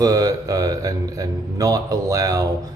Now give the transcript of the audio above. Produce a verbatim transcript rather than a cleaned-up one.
Uh, and, and not allow.